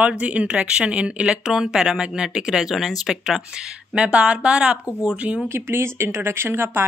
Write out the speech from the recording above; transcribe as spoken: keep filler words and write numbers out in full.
The interaction in electron paramagnetic resonance spectra. मैं बार बार आपको बोल रही हूँ कि प्लीज़ इंट्रोडक्शन का पार्ट।